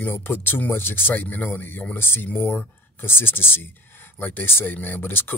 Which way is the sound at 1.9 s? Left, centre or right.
Left.